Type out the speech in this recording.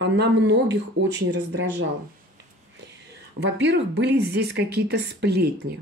Она многих очень раздражала. Во-первых, были здесь какие-то сплетни.